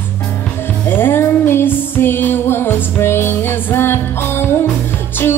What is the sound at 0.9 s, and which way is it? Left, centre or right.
Music, left.